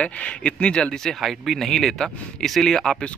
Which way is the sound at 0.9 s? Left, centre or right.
Centre.